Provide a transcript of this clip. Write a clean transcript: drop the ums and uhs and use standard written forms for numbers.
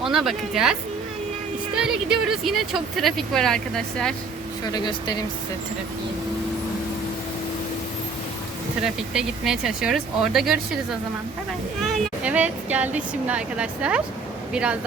Ona bakacağız. İşte öyle gidiyoruz. Yine çok trafik var arkadaşlar. Şöyle göstereyim size trafiği. Trafikte gitmeye çalışıyoruz. Orada görüşürüz o zaman. Bay bay. Evet, geldik şimdi arkadaşlar. Biraz